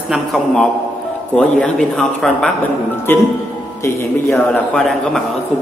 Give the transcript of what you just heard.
501 của dự án Vinhomes Grand Park bên quận 9. Thì hiện bây giờ là Khoa đang có mặt ở khu